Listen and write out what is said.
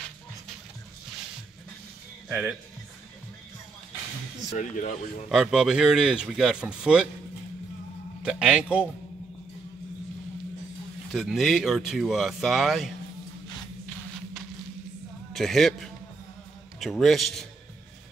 Edit. Ready to get out where you want. All right, Bubba, here it is. We got from foot to ankle to knee or to thigh to hip to wrist.